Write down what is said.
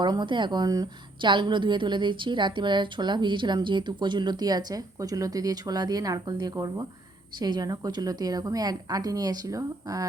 গরম হতে এখন চালগুলো ধুয়ে তুলে দিচ্ছি। রাত্রিবেলা ছোলা ভিজিয়েছিলাম, যেহেতু কচুরলতি আছে, কচুরলতি দিয়ে ছোলা দিয়ে নারকল দিয়ে করব, সেই জন্য কচুরলতি এরকমই এক আঁটি নিয়েছিল। আর।